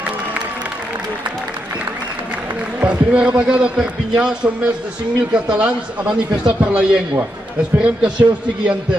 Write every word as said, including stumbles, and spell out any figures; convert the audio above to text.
Per primera vegada a Perpinyà són més de cinc mil catalans a manifestar per la llengua. Esperem que això estigui entès.